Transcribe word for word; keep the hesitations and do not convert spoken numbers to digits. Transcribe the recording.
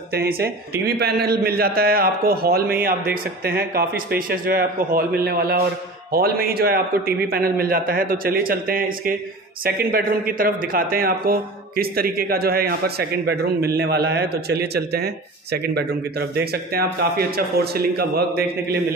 सकते हैं इसे। टीवी पैनल मिल जाता है आपको हॉल में ही, आप देख सकते हैं काफ़ी स्पेशियस जो है आपको हॉल मिलने वाला है और हॉल में ही जो है आपको टीवी पैनल मिल जाता है। तो चलिए चलते हैं इसके सेकंड बेडरूम की तरफ, दिखाते हैं आपको किस तरीके का जो है यहाँ पर सेकंड बेडरूम मिलने वाला है। तो चलिए चलते हैं सेकंड बेडरूम की तरफ। देख सकते हैं आप काफ़ी अच्छा फोर सीलिंग का वर्क देखने के लिए मिले।